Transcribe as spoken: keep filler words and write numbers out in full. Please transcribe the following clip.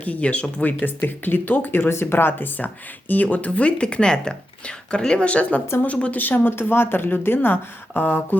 І є, щоб вийти з тих кліток і розібратися. І от ви тикнете. Королева жезлов — це може бути ще мотиватор, людина, коли.